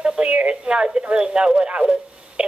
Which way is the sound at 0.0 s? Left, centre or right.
Centre.